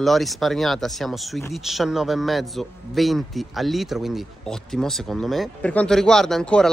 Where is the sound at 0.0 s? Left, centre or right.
Centre.